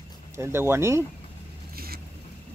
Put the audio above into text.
El de Guaní.